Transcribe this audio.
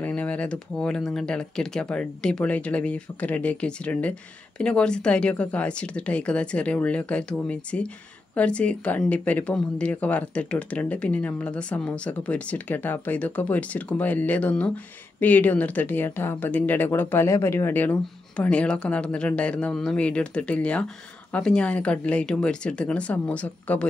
ഇങ്ങനെ വരെ അതുപോലെ നിങ്ങളുടെ ഇളക്കിയെടുക്കുക. അപ്പോൾ അടിപൊളിയായിട്ടുള്ള ബീഫൊക്കെ റെഡിയാക്കി വെച്ചിട്ടുണ്ട്. പിന്നെ കുറച്ച് തരിയൊക്കെ കാച്ചെടുത്തിട്ട് അതിക്കതാ ചെറിയ ഉള്ളിയൊക്കെ തൂമിച്ച് കുറച്ച് കണ്ടിപ്പരിപ്പും മുന്തിരിയൊക്കെ വറുത്തിട്ട് കൊടുത്തിട്ടുണ്ട്. പിന്നെ നമ്മളത് സമൂസയൊക്കെ പൊരിച്ചെടുക്കട്ടോ. അപ്പോൾ ഇതൊക്കെ പൊരിച്ചെടുക്കുമ്പോൾ എല്ലാം ഇതൊന്നും വീഡിയോ ഒന്നും എടുത്തിട്ടില്ല കേട്ടോ. അപ്പോൾ ഇതിന്റെ ഇടയിൽ കൂടെ പല പരിപാടികളും പണികളൊക്കെ നടന്നിട്ടുണ്ടായിരുന്നു, ഒന്നും വീഡിയോ എടുത്തിട്ടില്ല. അപ്പം ഞാൻ കട്ട്ലേറ്റും പൊരിച്ചെടുത്തിക്കണം, സമൂസൊക്കെ.